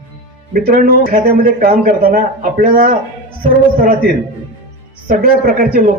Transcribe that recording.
मित्रांनो, खात्यामध्ये काम करताना आपल्याला सर्व स्तरातील सगळ्या प्रकारचे लोक.